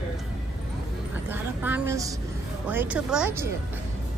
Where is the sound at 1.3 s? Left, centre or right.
Centre.